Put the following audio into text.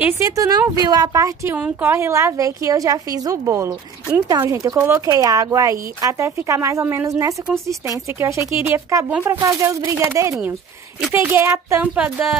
E se tu não viu a parte 1, corre lá ver que eu já fiz o bolo. Então, gente, eu coloquei água aí até ficar mais ou menos nessa consistência que eu achei que iria ficar bom pra fazer os brigadeirinhos. E peguei a tampa